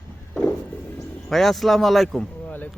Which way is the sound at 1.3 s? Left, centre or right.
Centre.